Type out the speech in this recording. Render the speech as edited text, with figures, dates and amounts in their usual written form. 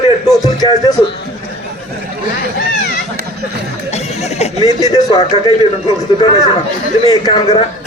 टोचून कॅश देसो. मी तिथे स्वाका काही भेटून ठोकतो का? तुम्ही एक काम करा.